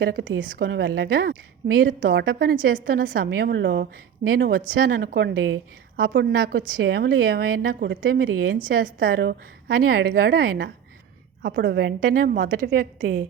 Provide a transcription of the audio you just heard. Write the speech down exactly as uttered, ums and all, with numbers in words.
దగ్గరకు తీసుకొని వెళ్ళగా, మీరు తోట పని చేస్తున్న సమయంలో నేను వచ్చాననుకోండి, అప్పుడు నాకు చీమలు ఏమైనా కుడితే మీరు ఏం చేస్తారు అని అడిగాడు ఆయన. అప్పుడు వెంటనే మొదటి వ్యక్తి.